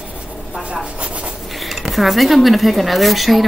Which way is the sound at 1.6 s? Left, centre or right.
Centre.